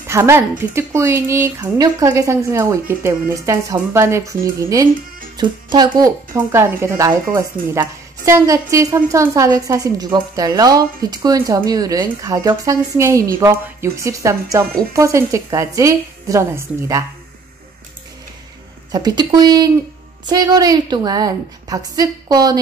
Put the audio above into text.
다만 비트코인이 강력하게 상승하고 있기 때문에 시장 전반의 분위기는 좋다고 평가하는 게 더 나을 것 같습니다. 시장가치 3,446억 달러, 비트코인 점유율은 가격 상승에 힘입어 63.5%까지 늘어났습니다. 자, 비트코인 7거래일 동안 박스권에